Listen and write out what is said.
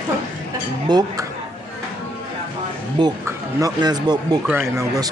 Book. Book. Nothing else but book right now. Go.